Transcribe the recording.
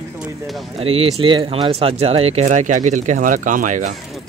अरे ये इसलिए हमारे साथ जा रहा है, ये कह रहा है कि आगे चल के हमारा काम आएगा।